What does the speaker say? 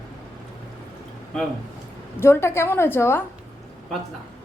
ঝোলটা কেমন হয়েছে বাবা? পাতলা।